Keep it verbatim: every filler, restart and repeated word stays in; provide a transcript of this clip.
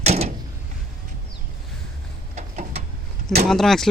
ఇది మాత్రం.